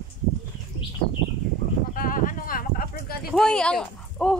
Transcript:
Maka-upload ka din. Hoy, ang oh.